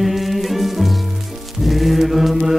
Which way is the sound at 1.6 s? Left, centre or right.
Centre.